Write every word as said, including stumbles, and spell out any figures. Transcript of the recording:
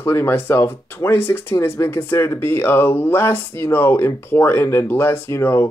Including myself, twenty sixteen has been considered to be a less, you know, important and less, you know,